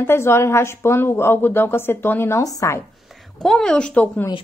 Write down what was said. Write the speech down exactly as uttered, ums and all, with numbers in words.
Horas raspando o algodão com acetona e não sai. Como eu estou com unhas